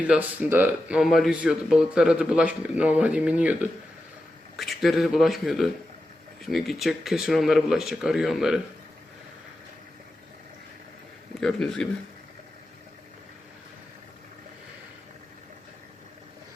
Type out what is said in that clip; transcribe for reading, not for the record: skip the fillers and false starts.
Aslında normal yüzüyordu. Balıklara da bulaşmıyordu. Normal yemini yiyordu. Küçüklere de bulaşmıyordu. Şimdi gidecek, kesin onlara bulaşacak. Arıyor onları. Gördüğünüz gibi.